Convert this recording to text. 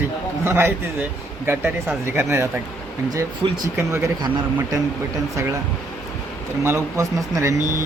तुम्हाला माहितीच आहे, गटारी साजरी करणार आहे आता, म्हणजे फुल चिकन वगैरे खाणार, मटन बटन सगळं. तर मला उपवास नसणार आहे मी.